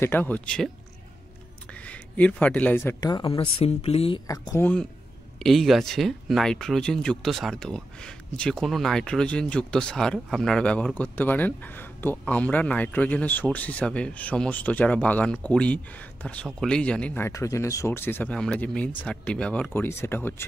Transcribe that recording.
সেটা হচ্ছে এর ফার্টিলাইজারটা আমরা সিম্পলি এখন এই গাছে নাইট্রোজেনযুক্ত সার দেবো। যে কোনো নাইট্রোজেনযুক্ত সার আপনারা ব্যবহার করতে পারেন। তো আমরা নাইট্রোজেনের সোর্স হিসাবে সমস্ত যারা বাগান করি তারা সকলেই জানি নাইট্রোজেনের সোর্স হিসাবে আমরা যে মেইন সারটি ব্যবহার করি সেটা হচ্ছে।